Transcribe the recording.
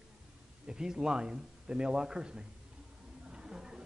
If he's lying, then may Allah curse me.